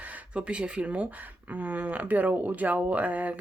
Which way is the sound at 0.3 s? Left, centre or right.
Centre.